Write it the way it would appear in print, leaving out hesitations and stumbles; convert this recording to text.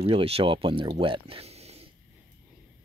Really show up when they're wet.